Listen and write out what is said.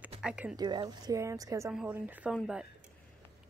I couldn't do it with two hands because I'm holding the phone, but.